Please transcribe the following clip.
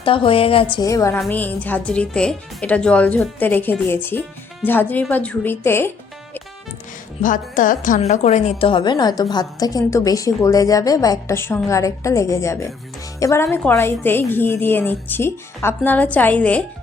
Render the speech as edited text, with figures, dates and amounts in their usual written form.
তা হয়ে গেছে। এবার আমি ঝাঁঝরিতে এটা জল ঝরতে রেখে দিয়েছি। ঝাঁঝরি বা ঝুড়িতে ভাতটা ঠান্ডা করে নিতে হবে, নয়তো ভাতটা কিন্তু বেশি গলে যাবে বা একটার সঙ্গে আরেকটা লেগে যাবে। এবার আমি কড়াইতে ঘি দিয়ে নিচ্ছি। আপনারা চাইলে